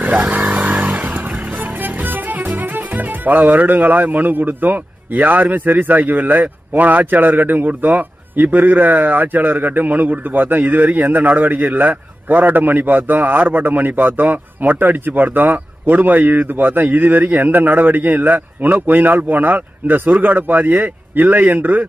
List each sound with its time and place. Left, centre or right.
0.2 s vehicle: centre
1.0 s music: right
10.6 s a man's voice: right